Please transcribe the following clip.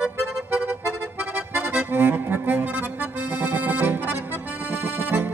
(no speech)